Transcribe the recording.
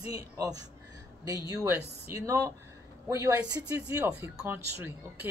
Of the US. You know, when you are a citizen of a country, okay.